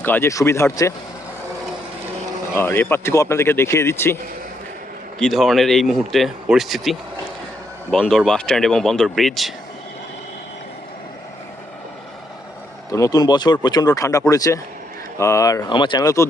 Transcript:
কাজের সুবিধার্থে। আর এপার থেকেও আপনাদেরকে দেখিয়ে দিচ্ছি কী ধরনের এই মুহূর্তে পরিস্থিতি বন্দর বাস স্ট্যান্ড এবং বন্দর ব্রিজ। তো নতুন বছর প্রচণ্ড ঠান্ডা পড়েছে। আর আমার চ্যানেলে তো।